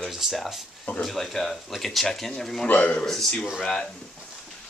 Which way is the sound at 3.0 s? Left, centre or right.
Centre.